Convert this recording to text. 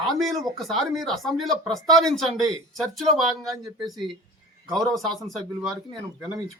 హామీలు ఒక్కసారి మీరు అసెంబ్లీలో ప్రస్తావించండి చర్చలో భాగంగా అని చెప్పేసి గౌరవ శాసనసభ్యుల వారికి నేను విన్నవించు.